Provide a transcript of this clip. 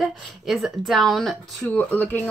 Is down to looking